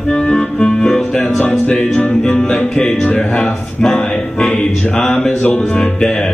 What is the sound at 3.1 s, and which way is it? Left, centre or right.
Music, left.